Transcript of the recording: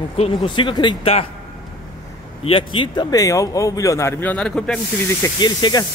Não consigo acreditar. E aqui também, ó o milionário. O milionário, quando pega um serviço desse aqui, ele chega.